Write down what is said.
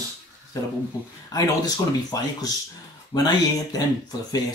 I know this is going to be fire because when I heard them for the first